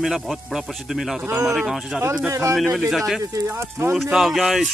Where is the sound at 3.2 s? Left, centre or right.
Right.